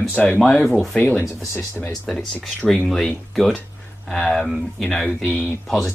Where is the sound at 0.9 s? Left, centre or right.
Centre.